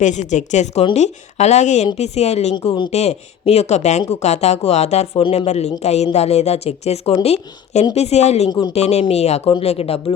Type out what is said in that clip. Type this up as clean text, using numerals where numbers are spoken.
Check చేసుకోండి. అలాగే NPCI link ఉంటే మీ యొక్క బ్యాంకు ఖాతాకు ఆధార్, phone number link అయ్యిందా లేదా చెక్ చేసుకోండి. ఎన్పిసిఐ లింక్ ఉంటేనే మీ అకౌంట్లోకి డబ్బులు.